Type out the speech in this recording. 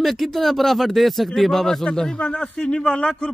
में कितना प्रॉफिट दे सकती है बाबा सुल्तान? तकरीबन 80-90 लाख।